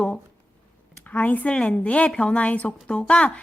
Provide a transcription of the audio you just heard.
아이슬란드의 변화의 속도가.